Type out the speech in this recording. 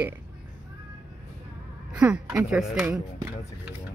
Huh, interesting. Oh, that's cool. That's a good one.